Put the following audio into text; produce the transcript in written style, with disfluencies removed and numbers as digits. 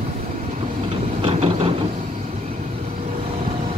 (no speech)